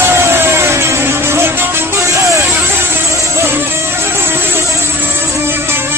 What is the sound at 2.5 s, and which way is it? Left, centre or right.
Music, right.